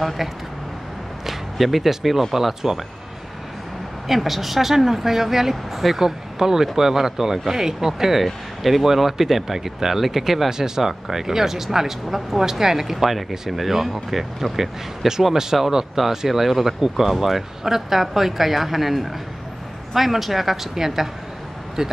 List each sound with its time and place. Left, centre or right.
1.2 s whip: centre
2.3 s speech: centre
4.1 s speech: centre
8.2 s speech: centre
12.9 s speech: centre
15.7 s speech: centre